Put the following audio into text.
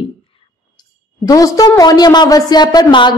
दोस्तों, मौनी अमावस्या पर माघ